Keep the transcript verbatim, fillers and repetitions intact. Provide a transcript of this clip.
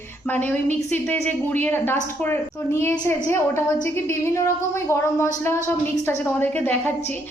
মানে ওই মিক্সিতে যে গুঁড়িয়ে ডাস্ট করে তো নিয়ে এসেছে, ওটা হচ্ছে কি বিভিন্ন রকম ওই গরম মশলা সব মিক্সড আছে, তোমাদেরকে দেখাচ্ছি।